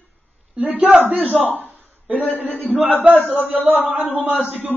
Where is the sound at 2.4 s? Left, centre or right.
Left.